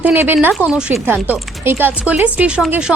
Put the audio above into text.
নেবেন না কোনো সিদ্ধান্ত। এই কাজ করলে স্ত্রীর সঙ্গে।